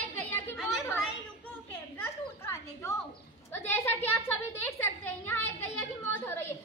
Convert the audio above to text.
एक गैया की मौत हो रही है। रुको, कैमरा तो उठाने दो। तो जैसा कि आप सभी देख सकते हैं, यहाँ एक गैया की मौत हो रही है।